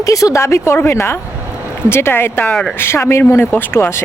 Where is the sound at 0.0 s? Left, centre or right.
Left.